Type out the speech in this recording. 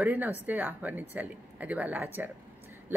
ఎవరైనా వస్తే ఆహ్వానించాలి, అది వాళ్ళ ఆచారం.